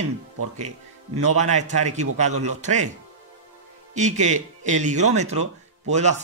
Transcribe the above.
Porque no van a estar equivocados los tres. Y que el higrómetro puedo